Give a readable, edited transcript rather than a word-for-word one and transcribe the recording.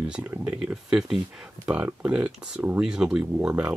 you know, negative 50, but when it's reasonably warm out,